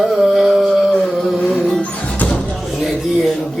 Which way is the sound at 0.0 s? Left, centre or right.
Centre.